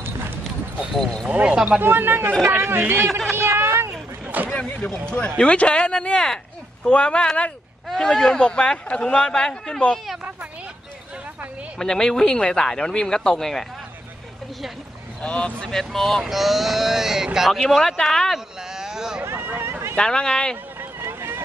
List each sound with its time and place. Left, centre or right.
1.3 s speech: centre
1.8 s speech: right
3.1 s speech: centre
3.3 s a sound: right
4.5 s vehicle: centre
5.4 s speech: centre
11.8 s speech: centre
15.2 s speech: centre
17.5 s speech: centre
18.8 s a sound: centre
19.2 s a sound: right
20.0 s speech: centre
21.0 s vehicle: right